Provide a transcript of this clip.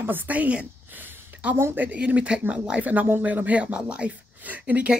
I'ma stand. I won't let the enemy take my life, and I won't let him have my life. And he can't.